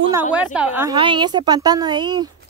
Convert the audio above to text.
Una huerta, ajá, en ese pantano de ahí.